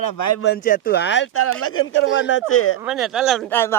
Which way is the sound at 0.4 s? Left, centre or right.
Left.